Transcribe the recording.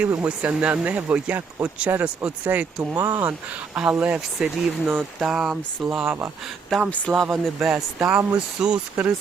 Дивимося на небо, як от через оцей туман, але все рівно там слава небес, там Ісус Христос.